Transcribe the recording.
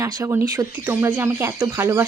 আশা করিনি। সত্যি তোমরা যে আমাকে এত ভালোবাসো।